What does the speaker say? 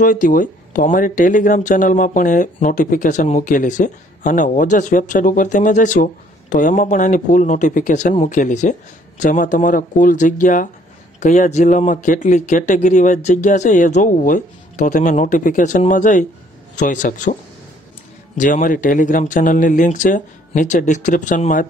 જોઈતી હોય તો અમારી ટેલિગ્રામ ચેનલમાં પણ એ નોટિફિકેશન મૂકેલી છે અને ઓજસ વેબસાઇટ ઉપર તમે જશો તો એમાં પણ આની ફૂલ નોટિફિકેશન મૂકેલી છે, જેમાં તમારા કુલ જગ્યા, કયા જિલ્લામાં કેટલી કેટેગરી વાઇઝ જગ્યા છે એ જોવું હોય તો તમે નોટિફિકેશનમાં જઈ જોઈ શકશો. જે અમારી ટેલિગ્રામ ચેનલની લિંક છે નીચે ડિસ્ક્રિપ્શનમાં.